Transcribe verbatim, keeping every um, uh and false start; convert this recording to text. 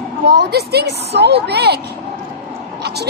Wow, this thing is so big. Actually,